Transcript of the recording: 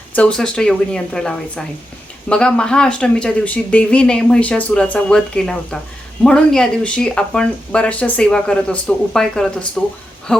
64 योगिनी यंत्र लावायचं आहे. बघा, महाअष्टमीच्या दिवशी देवीने महिषासुराचा वध केला होता, म्हणून या दिवशी आपण बऱ्याचशा सेवा करत असतो, उपाय करत असतो.